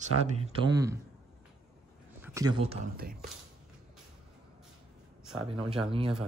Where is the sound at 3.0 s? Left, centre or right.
Right.